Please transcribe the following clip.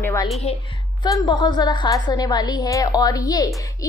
वाली है। फिल्म बहुत ज़्यादा खास होने वाली है और ये।